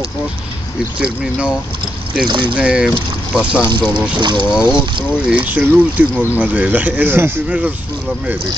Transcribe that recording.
Pocos y terminé pasándolo a otro y hice el último en madera, era el primero en Sudamérica.